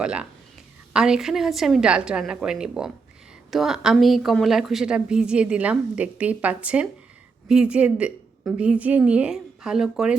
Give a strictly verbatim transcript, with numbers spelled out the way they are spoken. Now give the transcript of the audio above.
কলা। আর এখানে হচ্ছে আমি ডালটা রান্না করে নিব। তো আমি কমলার খোসাটা ভিজিয়ে দিলাম, দেখতেই পাচ্ছেন। ভিজিয়ে ভিজিয়ে নিয়ে ভালো করে।